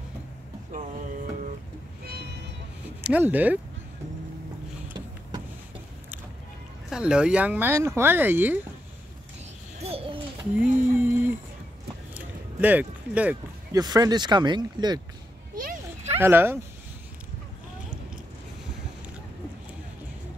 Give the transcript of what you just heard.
Hello. Hello, young man. Where are you? Look, look. Your friend is coming. Look. Hello.